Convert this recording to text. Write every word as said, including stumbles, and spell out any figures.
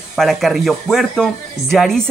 Para Carrillo Puerto, Yaris.